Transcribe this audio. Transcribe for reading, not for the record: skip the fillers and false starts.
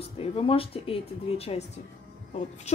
Вы можете эти две части. Вот. В